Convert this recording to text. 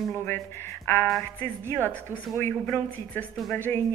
Mluvit a chci sdílet tu svoji hubnoucí cestu veřejně.